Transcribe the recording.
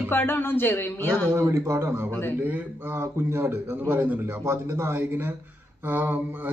വെളിപ്പാടാണോ ജെറേമിയ? വെളിപ്പാടാണ്. അപ്പൊ അതിന്റെ കുഞ്ഞാട് എന്ന് പറയുന്നുണ്ടല്ലോ. അപ്പൊ അതിന്റെ നായകനെ